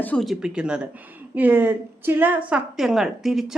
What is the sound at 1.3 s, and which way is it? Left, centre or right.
A woman's voice, right.